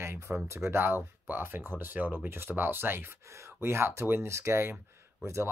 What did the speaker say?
Game for them to go down, but I think Huddersfield will be just about safe. We had to win this game with the